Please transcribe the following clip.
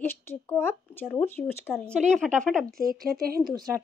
इस ट्रिक को आप ज़रूर यूज करें। चलिए फटाफट अब देख लेते हैं दूसरा।